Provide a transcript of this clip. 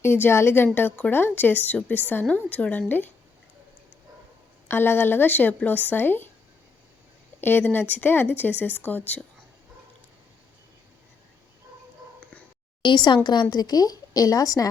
ఈ జాలి గంట కూడా చేసి చూపిస్తాను చూడండి. అలాగలాగా షేప్లో వస్తాయి. ఏది నచ్చితే అది చేసేసుకోవచ్చు. ఈ సంక్రాంతికి ఇలా స్నాక్స్.